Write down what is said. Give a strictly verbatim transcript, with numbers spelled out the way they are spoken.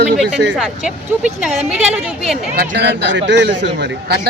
పెట్టండి సార్. చెప్పు, చూపించిన కదా, మీడియాలో చూపియండి. మరి ఎట్లా తెలుస్తుంది మరి?